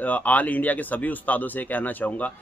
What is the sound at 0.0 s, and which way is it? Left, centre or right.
Speech, left.